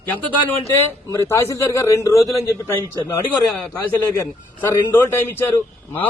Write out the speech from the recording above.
ఎంత దారుణం అంటే మరి తహసీల్దార్ గారు 2 రోజులు అని చెప్పి టైం ఇచ్చారు. మేము అడిగారు తహసీల్దార్ గారిని, సార్ 2 రోజులు టైం ఇచ్చారు, మా